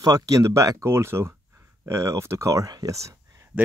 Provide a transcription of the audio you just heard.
Fuck in the back also of the car, yes.